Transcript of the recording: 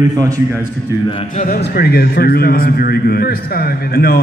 Thought you guys could do that. No, that was pretty good. It really wasn't very good. First time, you know. No.